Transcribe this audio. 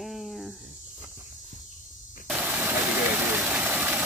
That's a good idea.